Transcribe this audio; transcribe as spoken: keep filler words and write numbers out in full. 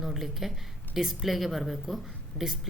ನೋಡಲಿಕ್ಕೆ ಡಿಸ್ಪ್ಲೇಗೆ ಬರಬೇಕು. ಡಿಸ್ಪ್ಲೇ.